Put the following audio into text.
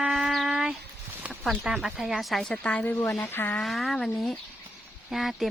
ยพักผ่อนตามอัธยาศัยสไตล์ใบบัวนะคะ วันนี้ ย่าเตรียม